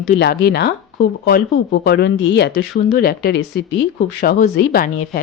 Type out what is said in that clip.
লাগে না। খুব অল্প উপকরণ দিয়েই এত সুন্দর একটা রেসিপি খুব সহজেই বানিয়ে ফেলা।